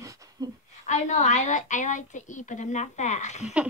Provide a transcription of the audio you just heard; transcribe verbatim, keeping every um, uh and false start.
I know, I like I like to eat, but I'm not fat.